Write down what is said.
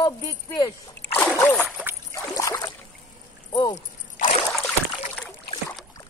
Oh, big fish. Oh. Oh.